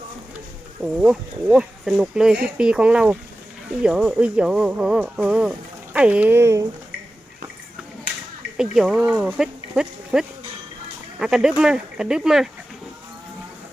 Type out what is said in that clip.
โอ้โหสนุกเลยพี่ปีของเรา เยอะเอ้ยเยอะเออเออเอ้ย เยอะฮึดฮึดฮึด อ่ะกระดึบมากระดึบมา